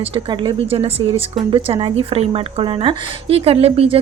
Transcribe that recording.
ಅಷ್ಟು ಕಡಲೆ ಬೀಜನ ಸೇರಿಸ್ಕೊಂಡು ಚೆನ್ನಾಗಿ ಫ್ರೈ ಮಾಡ್ಕೊಳ್ಳೋಣ. ಈ ಕಡಲೆ ಬೀಜ.